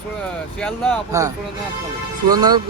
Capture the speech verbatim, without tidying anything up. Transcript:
Sealdah, opposite Surendranath college. Surendranath.